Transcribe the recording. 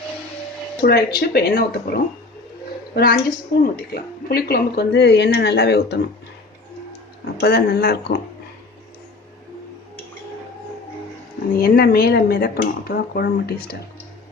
சூடாயிடுச்சு. இப்போ எண்ணெய் ஊற்ற போகிறோம். ஒரு 5 ஸ்பூன் ஊற்றிக்கலாம். புளிக்குழம்புக்கு வந்து எண்ணெய் நல்லாவே ஊற்றணும், அப்போ தான் நல்லாயிருக்கும். அந்த எண்ணெய் மேலே மிதக்கணும், அப்போ தான் குழம்பு டேஸ்ட்டாக இருக்கும்.